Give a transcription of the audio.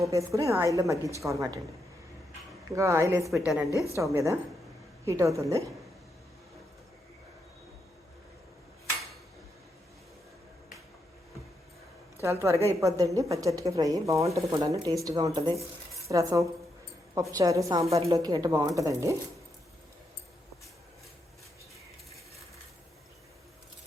పోపు వేసుకుని ఆయిల్లో మగ్గించుకోవాలన్నమాట అండి. ఇంకా ఆయిల్ వేసి పెట్టానండి స్టవ్ మీద, హీట్ అవుతుంది. చాలా త్వరగా అయిపోద్దండి పచ్చటికాయ ఫ్రై, బాగుంటుంది కూడా, టేస్ట్గా ఉంటుంది. రసం, పప్పుచారు, సాంబార్లోకి అంటే బాగుంటుందండి.